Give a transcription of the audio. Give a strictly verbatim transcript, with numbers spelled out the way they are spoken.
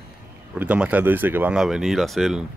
Ahorita más tarde dice que van a venir a hacer.